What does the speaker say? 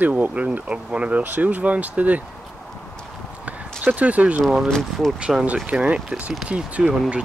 Do a walk round of one of our sales vans today. It's a 2011 Ford Transit Connect. It's the T200